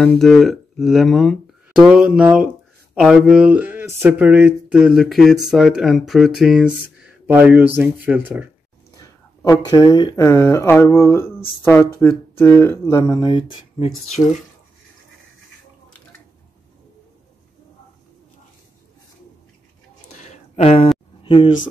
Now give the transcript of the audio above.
And the lemon. So now I will separate the liquid side and proteins by using filter. Okay, I will start with the lemonade mixture. And here's